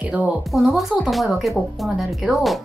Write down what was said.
けど、こう伸ばそうと思えば結構ここまであるけど、